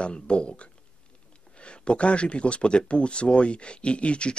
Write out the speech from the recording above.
Bog. Pokaži mi, Gospode, put svoj i ići.